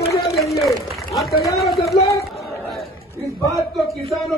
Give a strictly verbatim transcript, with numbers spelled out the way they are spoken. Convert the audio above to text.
देंगे। आप तैयार हो सब लोग? इस बात को किसानों।